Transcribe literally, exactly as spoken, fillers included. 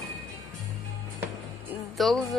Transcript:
Those